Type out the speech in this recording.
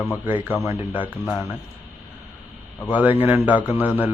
നമുക്ക് കഴിക്കാൻ വേണ്ടി ഉണ്ടാക്കുന്നതാണ്. അപ്പോൾ അതെങ്ങനെ ഉണ്ടാക്കുന്നതെന്ന്.